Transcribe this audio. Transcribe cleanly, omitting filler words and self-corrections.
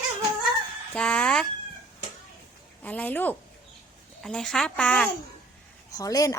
จ๋า อะไรลูก อะไรคะปลา ของเล่น